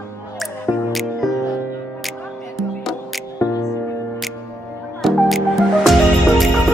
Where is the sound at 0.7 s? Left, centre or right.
Left.